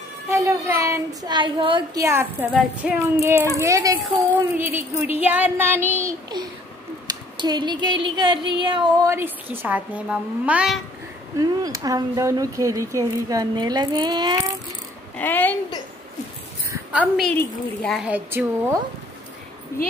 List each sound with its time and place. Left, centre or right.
0.3 s speech: centre
2.0 s speech: centre
11.3 s speech: centre
15.1 s a child's voice: centre
16.7 s a woman's voice: centre
19.7 s a child's voice: centre